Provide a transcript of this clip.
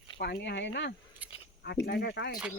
पाणी आहे ना, आटलाय का काय ते?